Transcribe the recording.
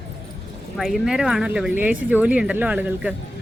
വൈകുന്നേരമാണല്ലോ, വെള്ളിയാഴ്ച ജോലിയുണ്ടല്ലോ ആളുകൾക്ക്.